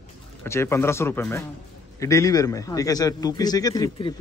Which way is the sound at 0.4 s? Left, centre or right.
Centre.